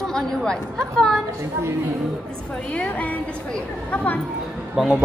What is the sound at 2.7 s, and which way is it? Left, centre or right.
Speech, centre.